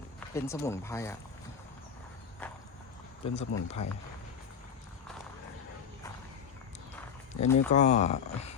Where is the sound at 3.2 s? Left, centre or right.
Centre.